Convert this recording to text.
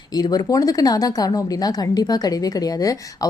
இருவர் போனதுக்கு நான் தான் காரணம் அப்படின்னா கண்டிப்பா கிடையவே கிடையாது.